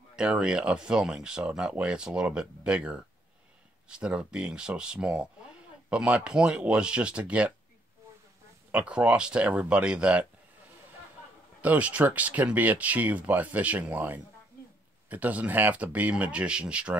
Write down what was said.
area of filming, so that way it's a little bit bigger instead of being so small. But my point was just to get across to everybody that those tricks can be achieved by fishing line. It doesn't have to be magician string.